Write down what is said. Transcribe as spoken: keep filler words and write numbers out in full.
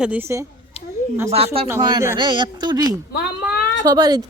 দিছে। বাতার খায় না রে এত রিং। সবারই।